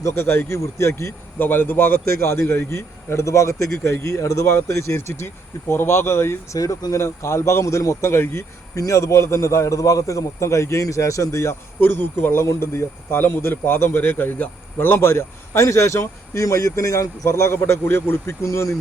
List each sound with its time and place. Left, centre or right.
0.2 s speech: left
1.4 s a man's voice: left
2.0 s speech: left
6.6 s a man's voice: left
8.7 s a man's voice: left
11.8 s speech: left
17.2 s speech: left